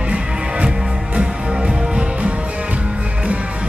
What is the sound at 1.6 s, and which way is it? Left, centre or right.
Music, right.